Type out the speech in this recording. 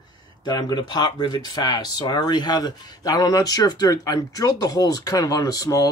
that I'm going to pot rivet fast. So I already have the, I'm not sure if they're, I drilled the holes kind of on the small